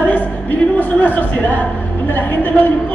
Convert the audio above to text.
¿Sabes? Vivimos en una sociedad donde la gente no le importa.